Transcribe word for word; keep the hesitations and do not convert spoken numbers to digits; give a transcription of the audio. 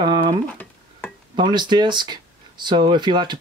Um, bonus disc. So if you like to